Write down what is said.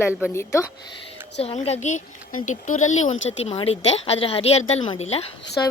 ಬಂದಿದ್ದು. ಸೊ ಹಾಗಾಗಿ ನಾನು ತಿಪಟೂರಲ್ಲಿ ಒಂದು ಸತಿ ಮಾಡಿದ್ದೆ, ಆದರೆ ಹರಿಹರದಲ್ಲಿ ಮಾಡಿಲ್ಲ. ಸೊ.